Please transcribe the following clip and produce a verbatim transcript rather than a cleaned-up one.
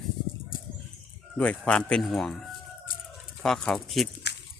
ด้วยความเป็นห่วง เพราะเขาคิด